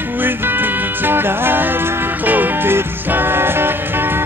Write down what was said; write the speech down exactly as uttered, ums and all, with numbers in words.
With me tonight, hold me tight.